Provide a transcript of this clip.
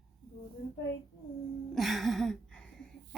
Boodle fight.